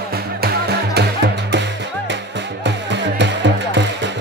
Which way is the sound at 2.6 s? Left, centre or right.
Right.